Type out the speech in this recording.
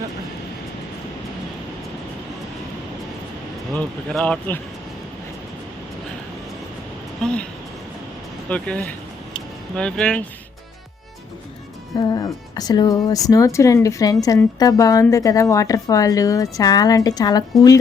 ఓపిక రావట్లే. Okay, bye friends. అసలు స్నో చూడండి ఫ్రెండ్స్, ఎంత బాగుందో కదా. వాటర్ ఫాల్ చాలా అంటే చాలా కూల్గా.